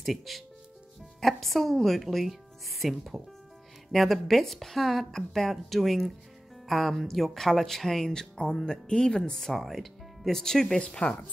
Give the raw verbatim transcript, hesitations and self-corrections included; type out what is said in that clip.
Stitch. Absolutely simple. Now the best part about doing um, your colour change on the even side, there's two best parts.